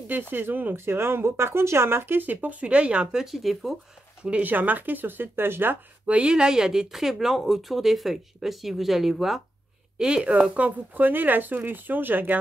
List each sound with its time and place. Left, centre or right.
0.3 s speech: right; by 3.7 s centre
4.2 s speech: right
6.0 s speech: centre
9.9 s speech: centre; by 12.4 s right